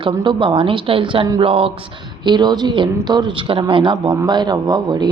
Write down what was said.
Welcome to Bhavani styles and blogs. ఈరోజు ఎంతో రుచికరమైన బొంబాయి రవ్వ.